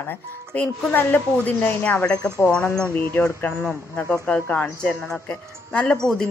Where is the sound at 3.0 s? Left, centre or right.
Left; by 6.0 s centre.